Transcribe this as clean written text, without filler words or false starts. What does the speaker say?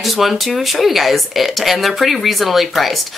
I just wanted to show you guys it, and they're pretty reasonably priced.